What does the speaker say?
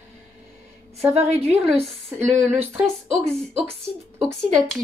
Ça va réduire le stress oxydatif.